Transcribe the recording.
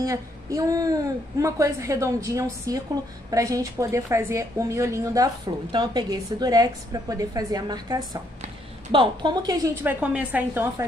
E uma coisa redondinha, um círculo, pra gente poder fazer o miolinho da flor. Então, eu peguei esse durex pra poder fazer a marcação. Bom, como que a gente vai começar então a fazer